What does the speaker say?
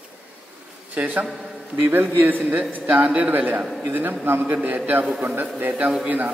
ശേഷം bevel ഗിയേഴ്സിന്റെ standard വിലയാണ്. ഇതിനും നമുക്ക് ഡേറ്റാ ബുക്കുണ്ട്. ഡേറ്റാ ബുക്കിൽ നിന്നാണ്.